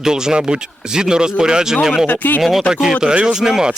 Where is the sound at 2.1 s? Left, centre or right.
Left.